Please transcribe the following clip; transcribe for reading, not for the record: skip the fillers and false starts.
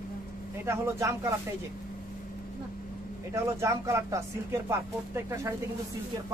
এটা হলো জাম কালারটা, এই যে এটা হলো জাম কালারটা, সিল্কের পার, প্রত্যেকটা শাড়িতে কিন্তু সিল্কের।